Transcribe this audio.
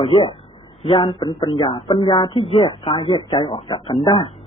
แยกญาณเป็นปัญญาปัญญาที่แยกกายแยกใจออกจากกันได้